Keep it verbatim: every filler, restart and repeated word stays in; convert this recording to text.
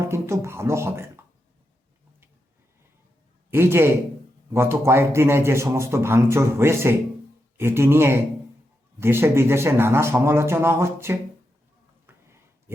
কিন্তু ভালো হবে না। এই যে গত কয়েকদিনে যে সমস্ত ভাঙচুর হয়েছে, এটি নিয়ে দেশে বিদেশে নানা সমালোচনা হচ্ছে।